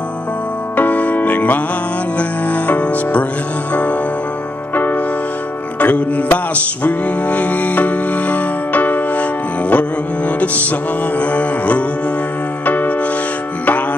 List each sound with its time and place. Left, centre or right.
0.7 s music: left
5.8 s music: left